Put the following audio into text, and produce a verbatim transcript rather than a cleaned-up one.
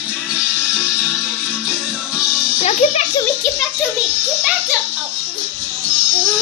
Now get back to me, get back to me, get back to oh.